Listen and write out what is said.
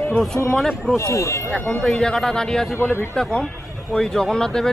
প্রচুর মানে প্রচুর। এখন তো এই জায়গাটা দাঁড়িয়ে আছি বলে ভিড়টা কম, ওই জগন্নাথ দেবের।